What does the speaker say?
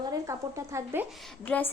সালোয়ারের কাপড়টা থাকবে ড্রেস।